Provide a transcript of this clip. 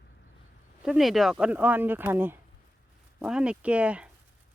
ซุมนี้ดอกอ่อนๆ อยู่ค่ะนี่ บ่ทันได้แก่